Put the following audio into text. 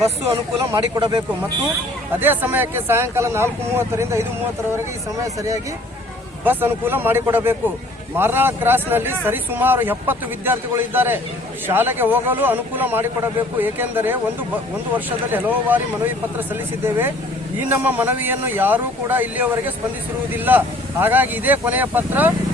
Bus ಅನುಕೂಲ ಮಾಡಿಕೊಡಬೇಕು ಮತ್ತು ಅದೇ ಸಮಯಕ್ಕೆ ಸಾಯಂಕಾಲ 4:30ರಿಂದ 5:30ರವರೆಗೆ ಈ ಸಮಯ ಸರಿಯಾಗಿ ಬಸ್ ಅನುಕೂಲ ಮಾಡಿಕೊಡಬೇಕು. ಮಾರ್ನಾಳ ಕ್ರಾಸ್ನಲ್ಲಿ ಸರಿಸುಮಾರು 70 ವಿದ್ಯಾರ್ಥಿಗಳು ಇದ್ದಾರೆ. ಶಾಲೆಗೆ ಹೋಗಲು ಅನುಕೂಲ ಮಾಡಿಕೊಡಬೇಕು. ಏಕೆಂದರೆ ಒಂದು ವರ್ಷದಲ್ಲಿ ಹಲವು ಬಾರಿ ಮನವಿ ಪತ್ರ ಸಲ್ಲಿಸಿದ್ದೇವೆ. ಈ ನಮ್ಮ ಮನವಿಯನ್ನು ಯಾರೂ ಕೂಡ ಇಲ್ಲಿಯವರೆಗೆ ಸ್ಪಂದಿಸಿರುವುದಿಲ್ಲ. ಹಾಗಾಗಿ ಇದೇ ಕೊನೆಯ ಪತ್ರ.